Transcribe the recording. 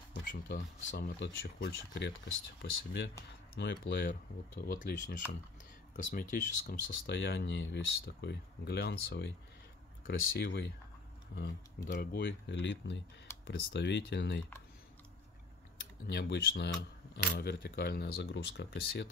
В общем-то, сам этот чехольчик редкость по себе. Ну и плеер вот в отличнейшем косметическом состоянии, весь такой глянцевый, красивый, дорогой, элитный, представительный. Необычная вертикальная загрузка кассет.